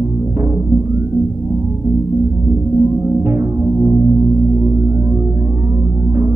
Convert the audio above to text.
(no speech)